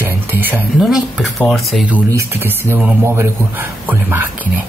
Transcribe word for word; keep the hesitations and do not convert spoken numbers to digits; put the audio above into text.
Gente, cioè, non è per forza i turisti che si devono muovere con, con le macchine.